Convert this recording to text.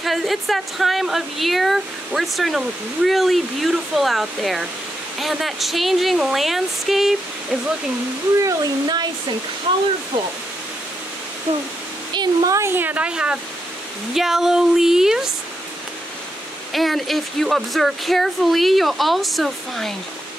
Because it's that time of year where it's starting to look really beautiful out there. And that changing landscape is looking really nice and colorful. So in my hand, I have yellow leaves. And if you observe carefully, you'll also find